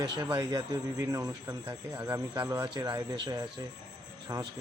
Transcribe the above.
বা এই জাতীয় বিভিন্ন অনুষ্ঠান থাকে। আগামীকালও আছে, রায়বেশে আছে, সাংস্কৃতিক।